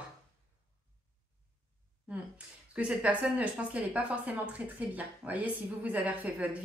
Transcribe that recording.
Parce que cette personne, je pense qu'elle n'est pas forcément très très bien. Vous voyez, si vous, vous avez refait votre